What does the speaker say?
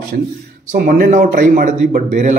Option. So ಮೊನ್ನೆ ನಾವು try ಮಾಡಿದ್ವಿ, ಬಟ್ ಬೇರೆ.